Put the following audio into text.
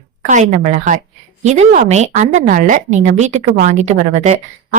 காய்ந்த மிளகாய், இதெல்லாமே அந்த நாள்ல நீங்க வீட்டுக்கு வாங்கிட்டு வருவது.